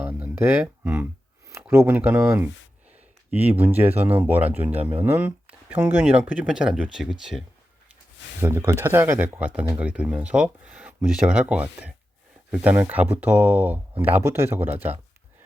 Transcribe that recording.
나왔는데, 그러고 보니까는 이 문제에서는 뭘 안 줬냐면은 평균이랑 표준 편차를 안 줬지, 그치? 그래서 이제 그걸 찾아야 될 것 같다는 생각이 들면서 문제 시작을 할 것 같아. 일단은 가부터, 나부터 해석을 하자.